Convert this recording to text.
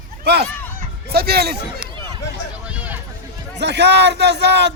Пас! Савельич! Захар, назад!